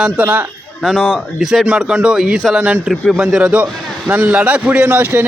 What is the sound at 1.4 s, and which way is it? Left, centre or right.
Speech, centre.